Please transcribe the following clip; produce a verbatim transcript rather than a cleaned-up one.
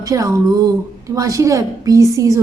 ဖြစ်အောင်လို့ဒီမှာရှိတဲ့ B C ဆို။